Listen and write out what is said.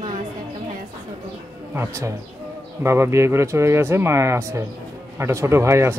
মা আছে, একটা ভাই আছে ছোট। আচ্ছা, বাবা বিয়ে করে চলে গেছে, মা আছে, একটা ছোট ভাই আছে।